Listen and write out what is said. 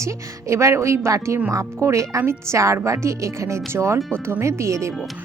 এবার ওই বাটির মাপ করে আমি 4 বাটি এখানে জল প্রথমে দিয়ে দেব।